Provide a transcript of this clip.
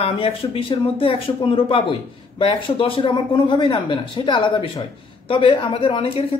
আমি 120-এর মধ্যে 115 পাবোই বা 110-এর আমার কোনোভাবেই নামবে না, সেটা আলাদা বিষয়। তবে আমাদের অনেকের ক্ষেত্রে